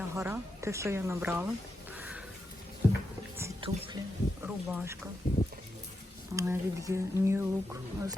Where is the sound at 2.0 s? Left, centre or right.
Centre.